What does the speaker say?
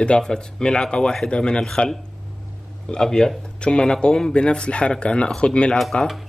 إضافة ملعقة واحدة من الخل الأبيض، ثم نقوم بنفس الحركة، نأخذ ملعقة.